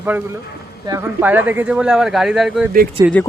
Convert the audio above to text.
ব্যাপারগুলো। তো এখন পায়রা দেখেছে বলে আবার গাড়ি দাঁড় করে দেখছে যে।